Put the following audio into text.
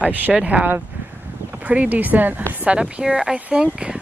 I should have a pretty decent setup here, I think.